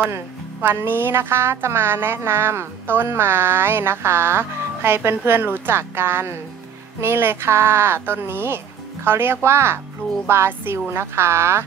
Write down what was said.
วันนี้นะคะจะมาแนะนำต้นไม้นะคะ ให้เพื่อนๆรู้จักกัน นี่เลยค่ะต้นนี้เขาเรียกว่าพลูบราซิลนะคะ